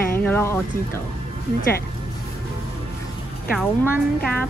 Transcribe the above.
名嘅咯，我知道呢隻9蚊加。